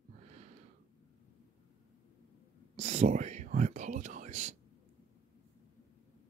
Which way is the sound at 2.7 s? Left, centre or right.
Right.